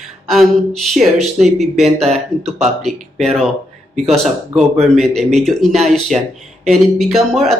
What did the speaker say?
ang shares na ibibenta into public. Pero because of government, eh, medyo inayos yan and it become more.